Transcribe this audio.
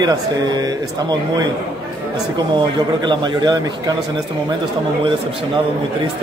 Estamos muy, así como yo creo que la mayoría de mexicanos en este momento, estamos muy decepcionados, muy tristes.